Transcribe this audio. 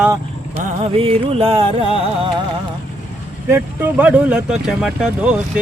మా వీరులారా, పెట్టుబడులతో చెమట దోసే.